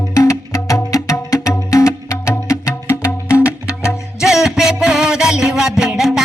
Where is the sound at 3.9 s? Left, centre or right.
Centre.